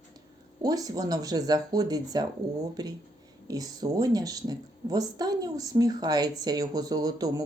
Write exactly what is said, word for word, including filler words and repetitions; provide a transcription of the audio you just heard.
Ось воно вже заходить за обрій, і соняшник востаннє усміхається його золотому.